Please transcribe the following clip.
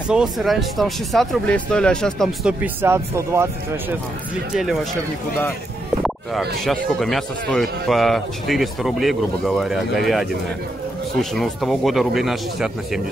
Соусы раньше там 60 рублей стоили, а сейчас там 150, 120, вообще взлетели вообще в никуда. Так, сейчас сколько мяса стоит? По 400 рублей, грубо говоря, говядины. Слушай, ну с того года рублей на 60, на 70.